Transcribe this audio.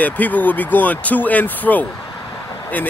People will be going to and fro in the